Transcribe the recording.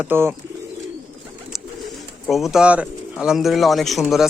তো কবুতর আলহামদুলিল্লাহ অনেক সুন্দর।